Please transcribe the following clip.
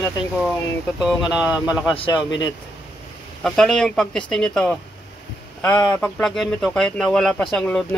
Natin kung totoo nga na malakas siya uminit. Actually, yung pag-testing nito, pag plug in nito, kahit na wala pa siyang load na.